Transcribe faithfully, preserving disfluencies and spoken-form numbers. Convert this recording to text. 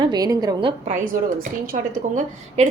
வேணுங்கிறவங்க ப்ரைஸோட ஒரு ஸ்க்ரீன்ஷாட் எடுத்துக்கோங்க.